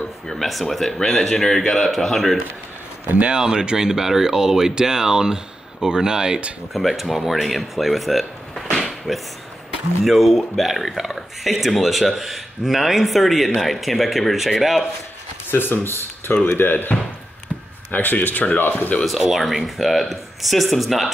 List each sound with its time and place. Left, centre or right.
0.3 s speech: centre
3.3 s speech: centre
6.7 s speech: centre
8.7 s a sound: centre
10.0 s speech: centre
15.5 s speech: left
17.9 s speech: left
19.0 s speech: centre